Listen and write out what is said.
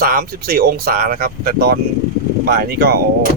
34 องศานะครับ แต่ตอน บ่ายนี้ก็โอ้